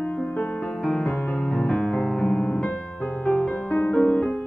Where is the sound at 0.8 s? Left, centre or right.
Centre.